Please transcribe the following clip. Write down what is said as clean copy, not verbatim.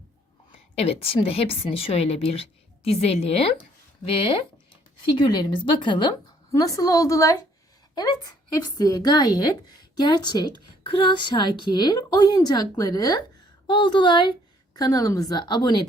Evet, şimdi hepsini şöyle bir dizelim ve figürlerimiz bakalım nasıl oldular. Evet, hepsi gayet gerçek Kral Şakir oyuncakları oldular. Kanalımıza abone